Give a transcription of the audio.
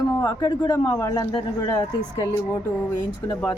మేము అక్కడ కూడా మా వాళ్ళందరినీ కూడా తీసుకెళ్ళి ఓటు వేయించుకునే బాధ్యత.